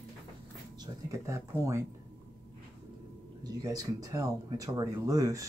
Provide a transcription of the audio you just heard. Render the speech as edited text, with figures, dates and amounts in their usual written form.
So I think at that point, as you guys can tell, it's already loose.